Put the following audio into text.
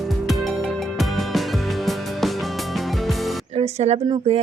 रस्त्याला पण उकळी.